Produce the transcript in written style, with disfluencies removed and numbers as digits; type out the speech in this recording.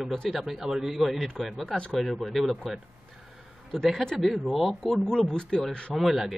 হচ্ছে, এটা আপনি আবার এডিট করেন বা কাজ করেন, এর উপরে ডেভেলপ করেন। তো দেখা যাবে র কোডগুলো বুঝতে অনেক সময় লাগে।